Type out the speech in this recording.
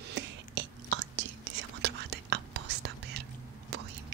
E oggi ci siamo trovate apposta per voi.